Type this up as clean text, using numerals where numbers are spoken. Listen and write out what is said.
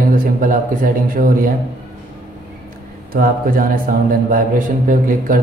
तो सिंपल आपकी setting show हो रही है। तो आपको जाना है sound and vibration पे क्लिक कर।